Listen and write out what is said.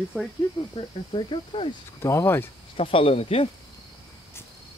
Foi aqui atrás. Escutei uma voz. Você tá falando aqui?